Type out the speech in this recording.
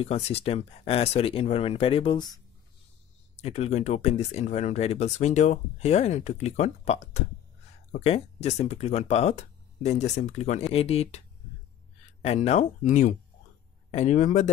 Click on environment variables. It will going to open this environment variables window. Here I need to click on path. Okay, just simply click on path, then just simply click on edit, and now new. And remember